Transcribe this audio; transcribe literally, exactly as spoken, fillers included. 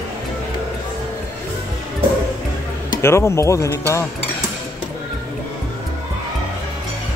여러 번 먹어도 되니까.